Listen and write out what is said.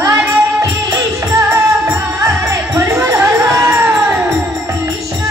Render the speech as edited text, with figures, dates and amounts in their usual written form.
Hare Krishna Hare Hari. Krishna.